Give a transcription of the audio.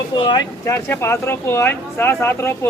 रुपये, 405 रुपये, 6, 7 रुपये.